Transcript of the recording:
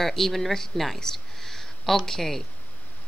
Even recognized. Okay.